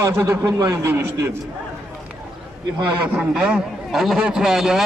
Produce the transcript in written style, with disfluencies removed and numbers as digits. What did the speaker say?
Ağaca dokunmayın demişti. Nihayetinde Allahu Teala.